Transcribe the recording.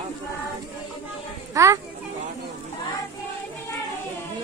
हाँ।